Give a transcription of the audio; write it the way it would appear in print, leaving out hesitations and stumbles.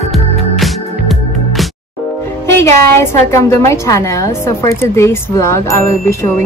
Hey guys! Welcome to my channel. So for today's vlog, I will be showing